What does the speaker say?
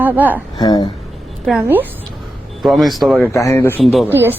হবা? হ্যাঁ। Promise? Promise, তবে আগে কাহিনীটা শুনতে হবে। ঠিক আছে।